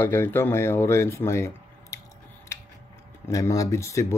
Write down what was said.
Ganito, may orange, may mga vegetable.